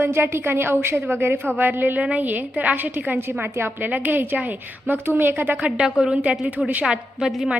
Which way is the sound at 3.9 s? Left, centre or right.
Right.